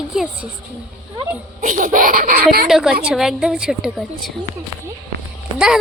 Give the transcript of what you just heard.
এগিয়ে আসছিস তুই। ছোট্ট কচ্ছপ, একদম ছোট্ট কচ্ছপ। দাঁড়া।